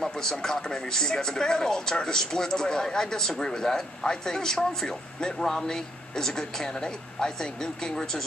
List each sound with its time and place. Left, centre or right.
0.0 s speech: centre